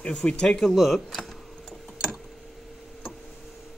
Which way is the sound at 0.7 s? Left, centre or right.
Centre.